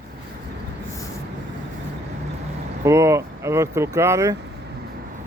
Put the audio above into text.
Про електрокари.